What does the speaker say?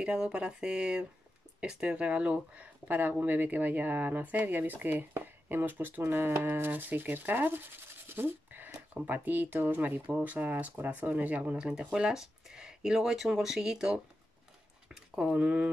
Inspirado para hacer este regalo para algún bebé que vaya a nacer. Ya veis que hemos puesto una shaker card con patitos, mariposas, corazones y algunas lentejuelas. Y luego he hecho un bolsillito con